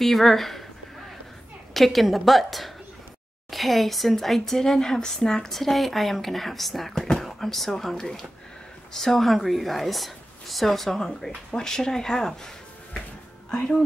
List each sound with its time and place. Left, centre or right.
0.0 s a woman's voice: centre
1.7 s a woman's voice: centre